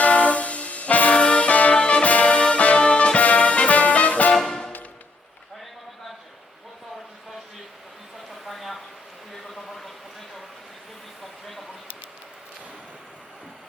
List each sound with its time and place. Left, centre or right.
0.0 s music: left
4.4 s music: centre
8.4 s a sound: centre